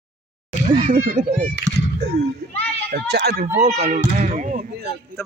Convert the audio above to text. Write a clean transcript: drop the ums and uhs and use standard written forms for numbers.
El chat, enfócalo, ve.